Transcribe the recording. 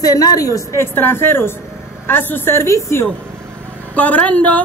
Mercenarios extranjeros a su servicio, cobrando.